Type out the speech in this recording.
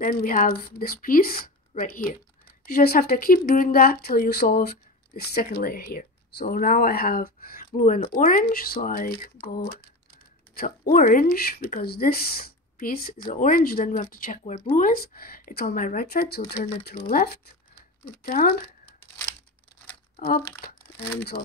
Then we have this piece right here. You just have to keep doing that till you solve the second layer here. So now I have blue and orange, so I go to orange because this piece is orange. Then we have to check where blue is. It's on my right side, so turn it to the left, down, up, and solve.